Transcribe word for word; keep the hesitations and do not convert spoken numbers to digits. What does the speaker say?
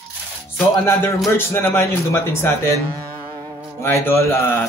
So another merch na naman yung dumating sa atin, mga idol. Uh,